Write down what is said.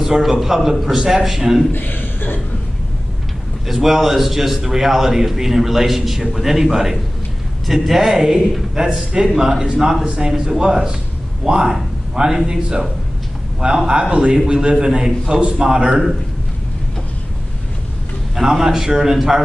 Sort of a public perception, as well as just the reality of being in relationship with anybody. Today, that stigma is not the same as it was. Why? Why do you think so? Well, I believe we live in a postmodern, and I'm not sure an entirely